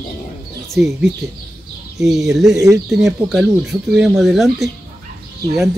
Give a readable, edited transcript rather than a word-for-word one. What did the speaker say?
Sí, viste. Y él tenía poca luz, nosotros veníamos adelante y antes.